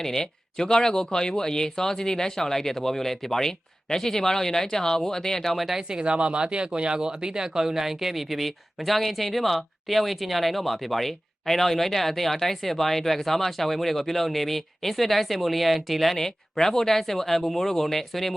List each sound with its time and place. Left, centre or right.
0.0 s speech: centre
6.0 s speech: right; by 16.1 s centre
16.1 s speech: centre